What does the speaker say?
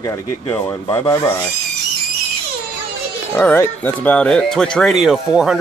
Gotta get going. Bye, bye, bye. All right, that's about it. Twitch Radio 400.